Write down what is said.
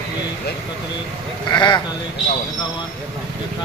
31, 41, 51.